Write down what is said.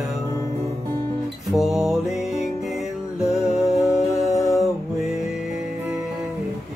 Falling in love with.